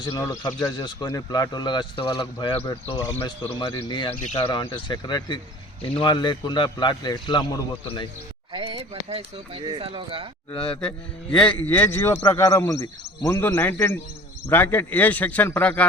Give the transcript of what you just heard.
వాళ్ళు కబ్జా చేసుకొని ప్లాటుల్లో వస్తే వాళ్ళకు భయపెడుతూ అమ్మేస్తారు. మరి నీ అధికారం అంటే సెక్రటరీ ఇన్వాల్వ్ లేకుండా ప్లాట్లు ఎట్లా అమ్ముడుపోతున్నాయి? है बताए सो 35 साल होगा। అయితే ఏ జీవో ప్రకారం ఉంది? ముందు 19 bracket A section ప్రకారం.